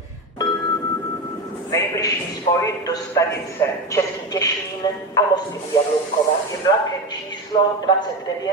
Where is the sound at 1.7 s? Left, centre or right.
Centre.